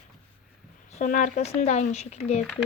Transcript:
Sonra arkasını da aynı şekilde yapıyoruz.